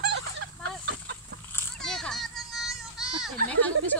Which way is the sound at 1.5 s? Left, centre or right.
Centre.